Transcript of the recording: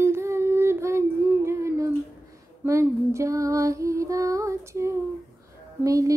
दल भंजनम मन जाहि राचेउ। मिली।